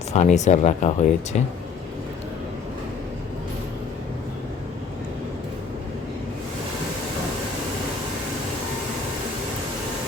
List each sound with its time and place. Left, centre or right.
0.1 s speech: left